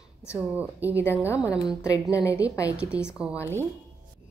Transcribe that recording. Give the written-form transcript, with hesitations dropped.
So ఈ విధంగా మనం థ్రెడ్ అనేది పైకి తీసుకోవాలి.